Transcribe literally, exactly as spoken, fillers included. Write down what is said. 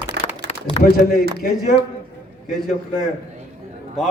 Especially K G F K G ಎಫ್ಲೆ.